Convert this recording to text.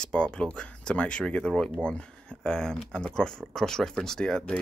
Spark plug to make sure you get the right one, and the cross-referenced it at the